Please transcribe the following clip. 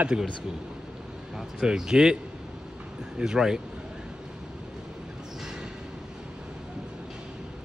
To go to school. So get is right.